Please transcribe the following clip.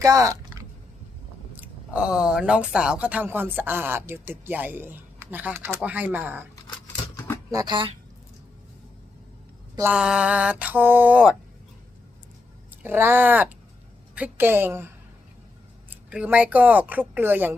ก็น้องสาวเขาทำความสะอาดอยู่ตึกใหญ่นะคะเขาก็ให้มานะคะ ปลาทอด ราดพริกแกง หรือไม่ก็คลุกเกลืออย่าง